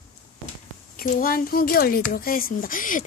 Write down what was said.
교환 후기 올리도록 하겠습니다.